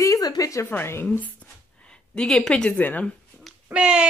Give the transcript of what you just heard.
These are picture frames. You get pictures in them. Man.